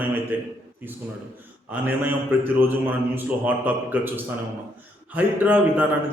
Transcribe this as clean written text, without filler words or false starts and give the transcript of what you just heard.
అయితే తీసుకున్నాడు. ఆ నిర్ణయం ప్రతిరోజు మన న్యూస్లో హాట్ టాపిక్గా చూస్తూనే ఉన్నాం. హైడ్రా విధానాన్ని.